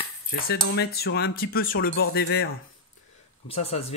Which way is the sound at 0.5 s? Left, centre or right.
Left.